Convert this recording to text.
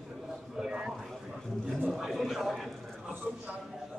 Here.